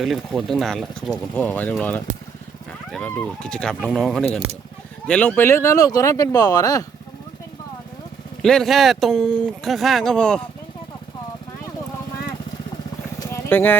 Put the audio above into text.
เล่นโคลนตั้งนานแล้วเขาบอกคุณพ่อไว้เรียบร้อยแล้ว อ่ะเดี๋ยวเราดูกิจกรรมน้องๆเขาเนี่ยกัน อย่าลงไปลึกนะลูกตรงนั้นเป็นบ่อนะ ตรงนู้นเป็นบ่อลึก เล่นแค่ตรงข้างๆก็พอ เล่นแค่ขอบขอบไม้ตกลงมา เป็นไง